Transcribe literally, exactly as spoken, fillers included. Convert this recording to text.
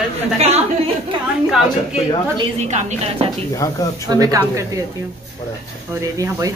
पता नहीं, काम नहीं, काम काम के बहुत लेजी, काम नहीं करना चाहती। यहाँ का और मैं काम करती रहती हूँ। बड़ा अच्छा। और ये हाँ वही।